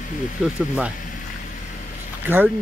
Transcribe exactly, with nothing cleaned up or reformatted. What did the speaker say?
Close of my garden.